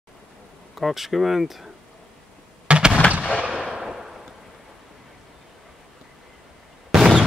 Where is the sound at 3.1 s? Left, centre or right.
Right.